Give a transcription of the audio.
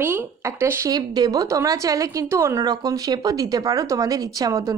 আমি একটা শেপ দেব, তোমরা চাইলে কিন্তু অন্যরকম শেপও দিতে পারো তোমাদের ইচ্ছা মতন।